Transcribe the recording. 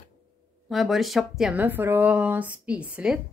Nå er jeg bare kjapt hjemme for å spise litt.